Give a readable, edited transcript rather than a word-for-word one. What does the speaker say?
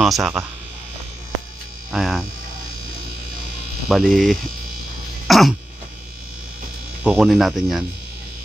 Mga saka. Ayan. Bali, kukunin natin yan.